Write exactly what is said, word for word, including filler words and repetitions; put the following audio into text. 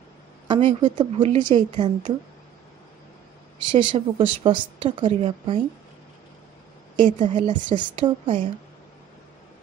ଆମେ ହୁଏତ ଭୁଲି ଯାଇଥାନ୍ତୁ, ସେସବୁକୁ ସ୍ପଷ୍ଟ କରିବା ପାଇଁ ଏ ତ ହେଲା ଶ୍ରେଷ୍ଠ ଉପାୟ।